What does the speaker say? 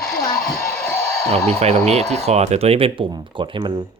ตัว อ๋อมีไฟตรงนี้ที่คอ แต่ตัวนี้เป็นปุ่มกดให้มัน